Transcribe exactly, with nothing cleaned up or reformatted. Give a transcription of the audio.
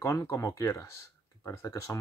Con como quieras, que parece que son